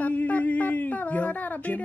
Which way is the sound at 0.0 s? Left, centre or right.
Centre.